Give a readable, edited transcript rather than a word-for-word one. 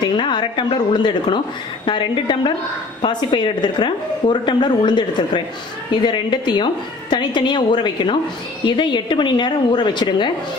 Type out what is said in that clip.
பார்த்தீங்கன்னா அரை டம்ளர் உளுந்து எடுக்கணும். நான் 2 டம்ளர் பாசிப்பயிறு எடுத்துருக்கிறேன், 1 டம்ளர் உளுந்து எடுத்துருக்கிறேன். இதை ரெண்டுத்தையும் தனித்தனியாக ஊற வைக்கணும். இதை 8 மணி நேரம் ஊற வச்சுடுங்க.